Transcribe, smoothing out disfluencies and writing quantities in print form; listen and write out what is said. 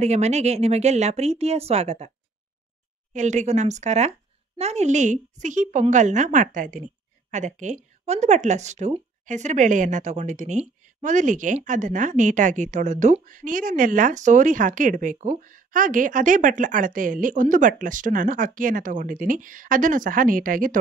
ಅಡುಗೆ ಮನೆಗೆ ನಿಮಗೆಲ್ಲ ಪ್ರೀತಿಯ ಸ್ವಾಗತ. ಎಲ್ರಿಗೂ ನಮಸ್ಕಾರ. ನಾನಿಲ್ಲಿ ಸಿಹಿ ಪೊಂಗಲ್ನ ಮಾಡ್ತಾಯಿದ್ದೀನಿ. ಅದಕ್ಕೆ ಒಂದು ಬಟ್ಲಷ್ಟು ಹೆಸರುಬೇಳೆಯನ್ನು ತಗೊಂಡಿದ್ದೀನಿ. ಮೊದಲಿಗೆ ಅದನ್ನು ನೀಟಾಗಿ ತೊಳೆದು ನೀರನ್ನೆಲ್ಲ ಸೋರಿ ಹಾಕಿ ಇಡಬೇಕು. ಹಾಗೆ ಅದೇ ಬಟ್ಲ ಅಳತೆಯಲ್ಲಿ ಒಂದು ಬಟ್ಲಷ್ಟು ನಾನು ಅಕ್ಕಿಯನ್ನು ತಗೊಂಡಿದ್ದೀನಿ. ಅದನ್ನು ಸಹ ನೀಟಾಗಿ.